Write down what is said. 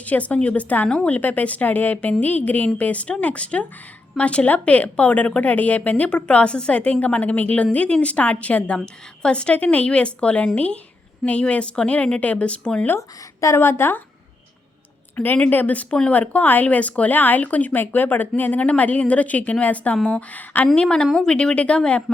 చేసుకొని చూపిస్తాను. ఉల్లిపాయ పేస్ట్ రెడీ అయిపోయింది, green paste, next masala powder కూడా రెడీ అయిపోయింది. ఇప్పుడు ప్రాసెస్ అయితే ఇంకా మనకి మిగిలింది, దీన్ని స్టార్ట్ చేద్దాం. ఫస్ట్ అయితే నెయ్యి వేసుకోవాలండి. నెయ్యి వేసుకొని 2 టేబుల్ స్పూన్లు, తర్వాత 2 టేబుల్ స్పూన్ల వరకు ఆయిల్ వేసుకోవాలి. ఆయిల్ కొంచెం ఎక్కువే పడుతుంది, ఎందుకంటే మళ్ళీ ఇందులో చికెన్ వేస్తాము. అన్నీ మనము విడివిడిగా.